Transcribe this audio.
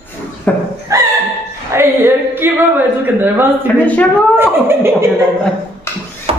Ai, ki bro, bai tu kandar ba. Finish.